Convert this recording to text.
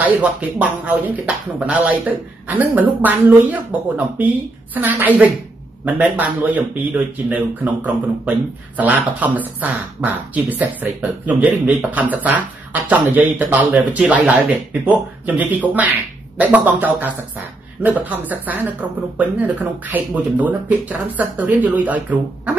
រដ្ឋគេបង់ឲ្យហ្នឹង គេដាក់ក្នុងបណ្ណាល័យទៅ អាហ្នឹងមនុស្សបានលុយបងប្អូនអំពីស្នាដៃវិញ មិនមែនបានលុយអំពីដូចជានៅក្នុងក្រុងភ្នំពេញ សាលាបឋមសិក្សា បាទ ជាពិសេសស្រីពៅ។ ខ្ញុំនិយាយបឋមសិក្សា អត់ចង់និយាយទៅដល់វិទ្យាល័យឡើងទេ ពីព្រោះខ្ញុំនិយាយពីកុមារដែលបោះបង់ចោលការសិក្សា។ នៅបឋមសិក្សានៅក្រុងភ្នំពេញ នៅក្នុងខេត្តមួយចំនួន ភាគច្រើនសិស្សទៅរៀនយកលុយទៅឲ្យគ្រូ។